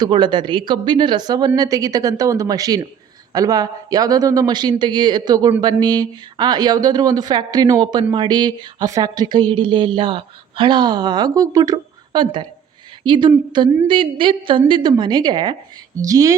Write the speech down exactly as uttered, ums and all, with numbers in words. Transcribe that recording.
ತಗೊಳ್ಳೋದಾದರೆ ಈ ಕಬ್ಬಿನ ರಸವನ್ನು ತೆಗಿತಕ್ಕಂಥ ಒಂದು ಮಷೀನು ಅಲ್ವಾ? ಯಾವುದಾದ್ರು ಒಂದು ಮಷೀನ್ ತೆಗಿ ತೊಗೊಂಡು ಬನ್ನಿ, ಯಾವುದಾದ್ರು ಒಂದು ಫ್ಯಾಕ್ಟ್ರಿನ ಓಪನ್ ಮಾಡಿ, ಆ ಫ್ಯಾಕ್ಟ್ರಿ ಕೈ ಹಿಡಿಲೇ ಇಲ್ಲ, ಹಾಳಾಗೋಗ್ಬಿಟ್ರು ಅಂತಾರೆ. ಇದನ್ನು ತಂದಿದ್ದೇ ತಂದಿದ್ದು ಮನೆಗೆ.